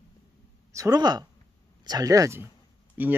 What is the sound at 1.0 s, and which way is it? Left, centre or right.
Speech, right.